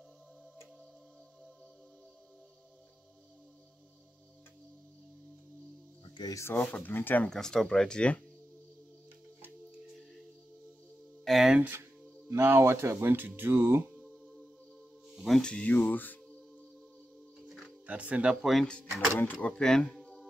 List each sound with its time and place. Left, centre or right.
6.4 s speech: left
7.2 s speech: centre
11.2 s a sound: centre
12.3 s speech: right
12.9 s speech: right
14.0 s music: centre
15.4 s speech: centre
15.8 s speech: left
17.8 s speech: right
18.3 s speech: centre
18.7 s speech: centre